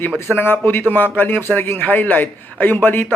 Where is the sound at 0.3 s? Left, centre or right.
Left.